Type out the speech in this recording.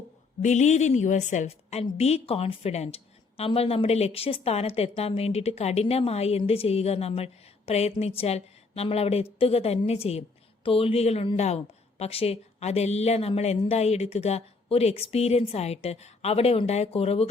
Believe in yourself and be confident. നമ്മൾ നമ്മുടെ ലക്ഷ്യസ്ഥാനത്തെത്താൻ വേണ്ടിയിട്ട് കഠിനമായി എന്ത് ചെയ്യുക? നമ്മൾ പ്രയത്നിച്ചാൽ നമ്മളവിടെ എത്തുക തന്നെ ചെയ്യും. തോൽവികളുണ്ടാവും, പക്ഷേ അതെല്ലാം നമ്മൾ എന്തായി എടുക്കുക? ഒരു എക്സ്പീരിയൻസ് ആയിട്ട് അവിടെ ഉണ്ടായ കുറവുകൾ.